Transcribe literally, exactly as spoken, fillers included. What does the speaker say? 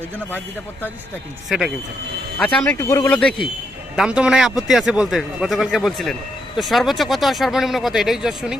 এই জন্য ভাই যেটা পড়তে আছে সেটা কিনছি। সেটা কিনছেন। আচ্ছা, আমরা একটু গরুগুলো দেখি। দাম তো মনে হয় আপত্তি আছে বলতে, গতকালকে বলছিলেন। তো সর্বোচ্চ কত আর সর্বনিম্ন কত, এটাই জাস্ট শুনি।